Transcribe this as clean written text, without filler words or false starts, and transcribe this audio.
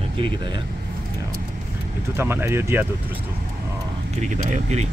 Kiri kita ya. Ya. Itu Taman Ayodya tuh terus tuh. Oh, kiri kita, ayo kiri.